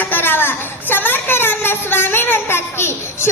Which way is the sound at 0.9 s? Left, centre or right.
Left.